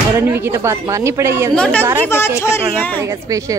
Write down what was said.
और अनवी की तो बात माननी पड़ेगी, अब दोबारा से केक कटवाना पड़ेगा स्पेशल।